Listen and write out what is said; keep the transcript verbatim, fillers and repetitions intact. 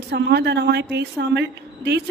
சமாதானமாய் பேசாமல் தேச.